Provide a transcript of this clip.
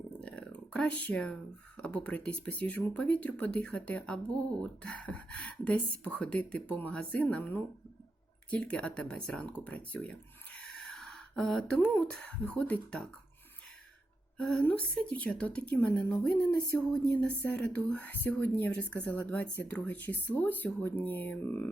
Краще або пройтись по свіжому повітрю, подихати, або от десь походити по магазинам, ну, тільки АТБ зранку працює. Тому от виходить так. Ну, все, дівчата, такі в мене новини на сьогодні, на середу. Сьогодні, я вже сказала, 22 число. Сьогодні.